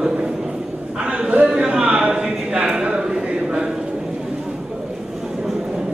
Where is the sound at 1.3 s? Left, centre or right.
Right.